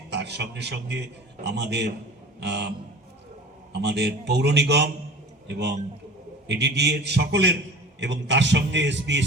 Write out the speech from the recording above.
তার সঙ্গে সঙ্গে আমাদের পৌর নিগম এবং এডিডিএ সকলের এবং তার সঙ্গে এসবি।